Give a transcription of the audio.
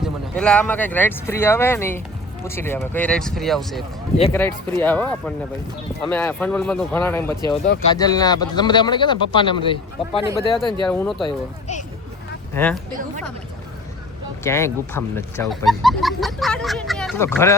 મને પેલા આમાં કંઈક રાઇડ્સ ફ્રી આવે ને, પૂછી લે હવે કઈ રાઇડ્સ ફ્રી આવશે. એક રાઇડ્સ ફ્રી આવે આપણને ભાઈ. અમે આ ફન વર્લ્ડમાં તો ઘણા ટાઈમ પછી આવ્યો હતો. કાજલના બધા, તમે બધા હમણાં ગયા હતા ને, પપ્પાને હમણાં પપ્પાની બધા હતા ને ત્યારે હું નહોતો આવ્યો. હે, ક્યાંય ગુફામાં નથી જવું ભાઈ, તું તો ઘરે.